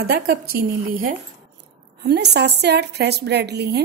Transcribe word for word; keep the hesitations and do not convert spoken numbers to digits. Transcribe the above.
आधा कप चीनी ली है। हमने सात से आठ फ्रेश ब्रेड ली हैं।